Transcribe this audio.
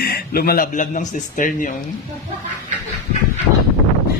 Lumalablab ng sister niyo.